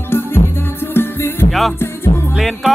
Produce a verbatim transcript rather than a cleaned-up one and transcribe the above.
เดี๋ยว เลนกล้อง